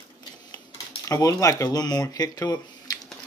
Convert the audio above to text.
I would like a little more kick to it.